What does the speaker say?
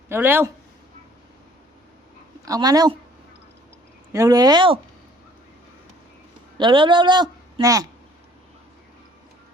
เร็วๆ ออกมาเร็ว เร็วเร็ว เร็วเร็วเร็วเร็วแน่